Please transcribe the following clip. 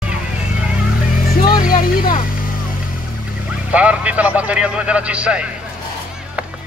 Fiori arriva! Partita la batteria 2 della G6.